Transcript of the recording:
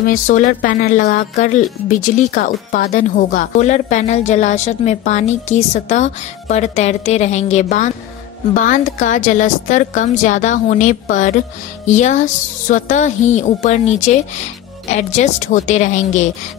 में solar panel लगाकर बिजली का उत्पादन होगा। सोलर पैनल जलाशय में पानी की सतह पर तैरते रहेंगे। बांध का जलस्तर कम ज्यादा होने पर यह स्वतः ही ऊपर नीचे एडजस्ट होते रहेंगे।